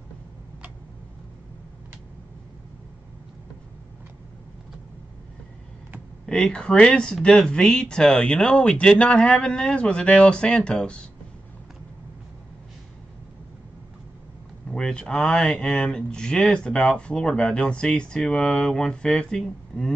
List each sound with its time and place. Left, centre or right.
6.2 s speech: centre
14.7 s speech: centre